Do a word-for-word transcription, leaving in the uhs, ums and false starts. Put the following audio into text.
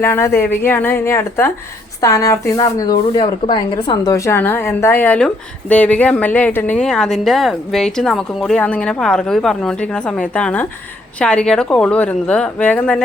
ാണ് ദേവികയാണ് ഇനി അടുത്ത സ്ഥാനാർത്ഥി എന്ന് അറിഞ്ഞതോടുകൂടി അവർക്ക് ഭയങ്കര സന്തോഷമാണ്. എന്തായാലും ദേവിക M L A ആയിട്ടുണ്ടെങ്കിൽ അതിന്റെ വെയിറ്റ് നമുക്കും കൂടിയാണെന്നിങ്ങനെ ഭാർഗവി പറഞ്ഞുകൊണ്ടിരിക്കുന്ന സമയത്താണ് ശാരികയുടെ കോള് വരുന്നത്. വേഗം തന്നെ.